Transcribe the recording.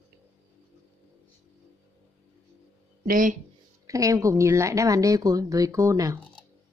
D. Các em cùng nhìn lại đáp án D với cô nào.